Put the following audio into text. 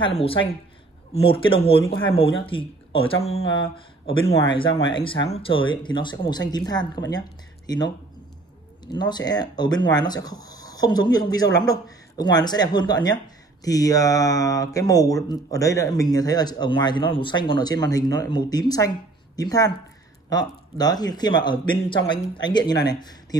Hai là màu xanh. Một cái đồng hồ nhưng có hai màu nhá. Thì ở trong ở bên ngoài ra ngoài ánh sáng trời ấy, thì nó sẽ có màu xanh tím than các bạn nhé. Thì nó sẽ ở bên ngoài nó sẽ không giống như trong video lắm đâu, ở ngoài nó sẽ đẹp hơn các bạn nhé. Thì cái màu ở đây mình thấy ở ngoài thì nó là màu xanh, còn ở trên màn hình nó lại màu tím xanh, tím than. Đó, đó thì khi mà ở bên trong ánh điện như này này thì.